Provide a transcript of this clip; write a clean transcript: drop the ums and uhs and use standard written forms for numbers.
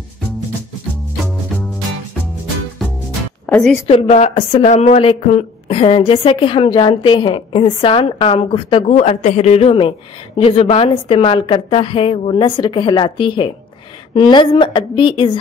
अज़ीज़ तुलबा, अस्सलामु अलैकुम। जैसा कि हम जानते हैं, इंसान आम गुफ्तगू और तहरीरों में जो ज़ुबान इस्तेमाल करता है वो नस्र कहलाती है। नज़्म अदबी।